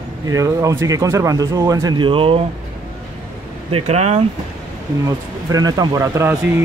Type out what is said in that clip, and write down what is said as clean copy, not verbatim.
Y aún sigue conservando su encendido de crank, unos frenos de tambor atrás y